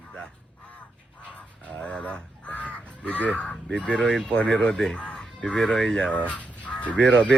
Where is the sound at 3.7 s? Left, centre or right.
Left.